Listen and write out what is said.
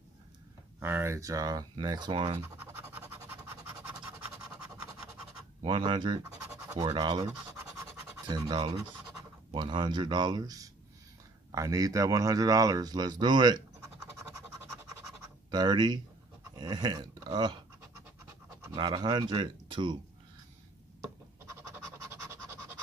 All right, y'all. Next one. 100, $4, $10, $100. I need that $100. Let's do it. 30 and not 100, 2.